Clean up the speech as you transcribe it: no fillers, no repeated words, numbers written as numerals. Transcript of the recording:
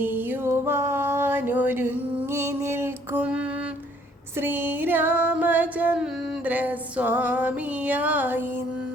ചെയ്യുവാനൊരുങ്ങി നിൽക്കും ശ്രീരാമചന്ദ്ര സ്വാമിയായി.